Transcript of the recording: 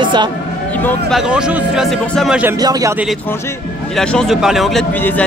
C'est ça. Il manque pas grand chose, tu vois, c'est pour ça moi j'aime bien regarder l'étranger. J'ai la chance de parler anglais depuis des années.